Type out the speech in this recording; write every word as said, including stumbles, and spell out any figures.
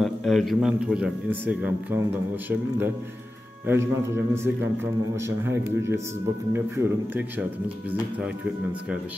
Ercüment Hocam Instagram kanalından ulaşabilirler. Ercüment Hocam Instagram kanalına ulaşan herkese ücretsiz bakım yapıyorum. Tek şartımız bizi takip etmeniz kardeşim.